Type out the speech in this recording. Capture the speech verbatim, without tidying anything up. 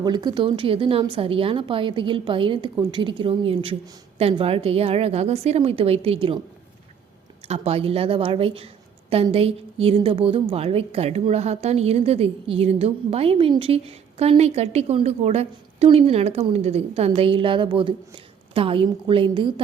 அவளுக்கு தோன்றியது நாம் சரியான பாயத்தையில் பயணித்துக் கொண்டிருக்கிறோம் என்று. தன் வாழ்க்கையை அழகாக சீரமைத்து வைத்திருக்கிறோம். அப்பா இல்லாத வாழ்வை தந்தை இருந்தபோதும் வாழ்வை கரடுமுரடாகத்தான் இருந்தது. இருந்தும் பயமின்றி கண்ணை கட்டி கொண்டு கூட துணிந்து நடக்க முடிந்தது. தந்தை இல்லாத போது தாயும் குலைந்து.